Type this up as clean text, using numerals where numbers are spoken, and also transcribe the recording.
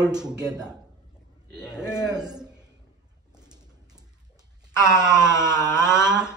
Together. Yes. Ah.